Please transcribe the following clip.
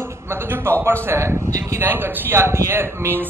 मतलब जो टॉपर्स है, जिनकी रैंक अच्छी आती है मेंस।